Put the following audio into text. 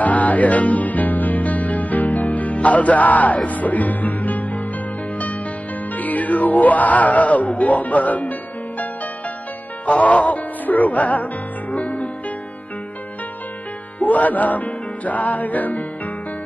Dying, I'll die for you. You are a woman, all through and through. When I'm dying.